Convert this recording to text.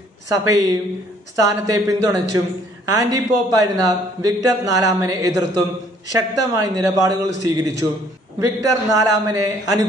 സഭയെയും സ്ഥാനത്തെ പിന്തുണച്ചും anti പോപ്പായിരുന്ന Victor നാലാമനെ എതിർത്തും ശക്തമായ നിലപാടുകൾ സ്വീകരിച്ചു. വിക്ടർ നാലാമനെ.